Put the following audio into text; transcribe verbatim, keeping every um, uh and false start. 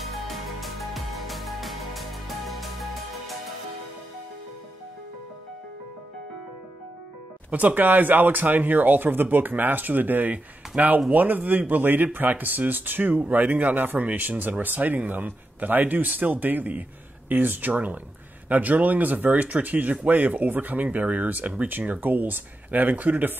What's up, guys? Alex Heyne here, author of the book Master the Day. Now, one of the related practices to writing down affirmations and reciting them that I do still daily is journaling. Now, journaling is a very strategic way of overcoming barriers and reaching your goals, and I have included a